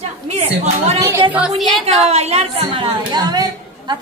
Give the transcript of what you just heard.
Mire, ahora esa muñeca va a bailar, camarada. Ya va a ver.